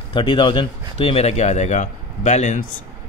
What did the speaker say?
30,000। तो ये मेरा क्या आ जाएगा, बैलेंस।